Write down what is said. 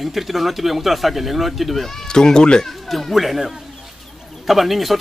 Tir ti do no ti do ngutura sage le no ti do. Tungule. Tungule ne. Taban ningi.